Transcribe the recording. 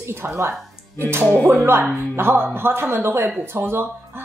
一团乱，一头混乱，然后他们都会补充说啊。